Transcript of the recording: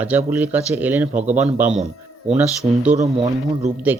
রাজা বলির কাছে এলেন ভগবান বামন। ওনার সুন্দর ও মনমোহন রূপ দেখে।